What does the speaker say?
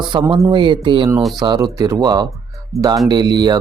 ಸಮನ್ವಯತೆಯನ್ನು ಸಾರುತ್ತಿರುವ ದಾಂಡೇಲಿಯ.